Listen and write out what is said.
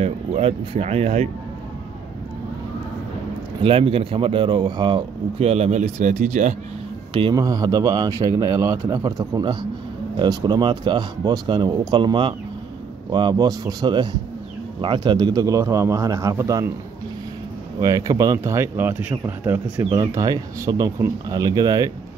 Uu aad u fiican yahay. Laamigan kama dheero, waxa uu ku yaalaa meel istiraatiiji ah. Qiimaha haddaba aan sheegnay ee 24,000 ah ee isku dhammaadka ah, booskani waa u qalmaa, waa boos fursad ah. Lacagta degdeg loo rabaa maahane, xaafadan way ka badan tahay 25,000, xataa way kasii badan tahay, 30,000 aa la gadaayay.